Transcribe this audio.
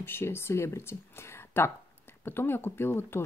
Вообще селебрити. Так, потом я купила вот тоже.